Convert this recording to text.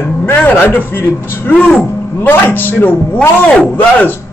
Man, I defeated 2 knights in a row! That is